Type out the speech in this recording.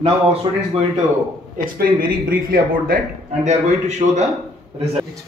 Now our students going to explain very briefly about that, and they are going to show the result.